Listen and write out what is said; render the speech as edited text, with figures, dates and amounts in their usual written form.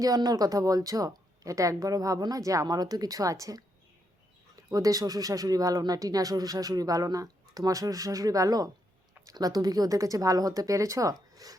যে অন্যর কথা বলছো, এটা একবারও ভাবো না যে আমারও তো কিছু আছে। ওদের শ্বশুর শাশুড়ি ভালো না, টিনার শ্বশুর শাশুড়ি ভালো না, তোমার শ্বশুর শাশুড়ি ভালো? বা তুমি কি ওদের কাছে ভালো হতে পেরেছ?